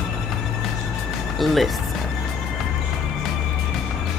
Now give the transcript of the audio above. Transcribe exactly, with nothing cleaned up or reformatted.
Listen.